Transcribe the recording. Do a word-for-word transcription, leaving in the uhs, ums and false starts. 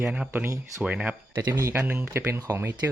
นะครับตัวนี้สวยนะครับ แต่จะมีอีกอันนึงจะเป็นของเมเจอร์